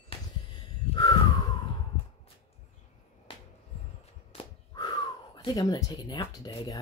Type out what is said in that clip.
I think I'm going to take a nap today, guys.